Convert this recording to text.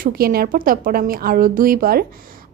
শুকিয়ে নেওয়ার পর তারপর আমি আরও দুইবার।